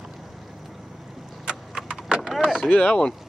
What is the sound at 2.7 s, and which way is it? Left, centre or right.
Speech, left.